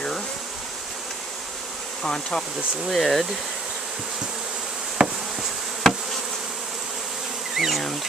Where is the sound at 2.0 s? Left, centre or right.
Centre.